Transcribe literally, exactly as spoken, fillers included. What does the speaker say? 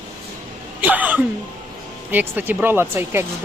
Я, кстати, брала цей кекс.